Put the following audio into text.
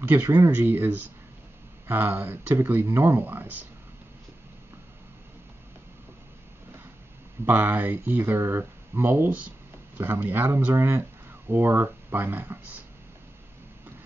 Gibbs free energy is typically normalized by either moles, so how many atoms are in it, or by mass.